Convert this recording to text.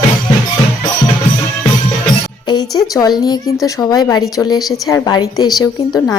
এই যে জল নিয়ে কিন্তু সবাই বাড়ি চলে এসেছে, আর বাড়িতে এসেও কিন্তু না।